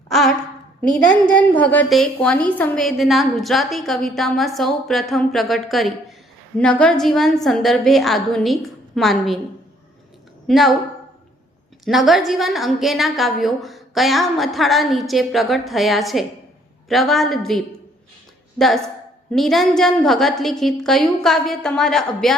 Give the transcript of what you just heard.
8. નિરંજન ભગતે કોની સંવેદના ગુજરાતી કવિતામાં સૌ પ્રથમ પ્રગટ કરી? નગરજીવન સંદર્ભે આધુનિક માનવીની. 9. નગરજીવન અંગેના કાવ્યો કયા મથાળા નીચે પ્રગટ થયા છે? પ્રવાલ દ્વીપ. 10. નિરંજન ભગત લિખિત કયું કાવ્ય તમારા અભ્યાસ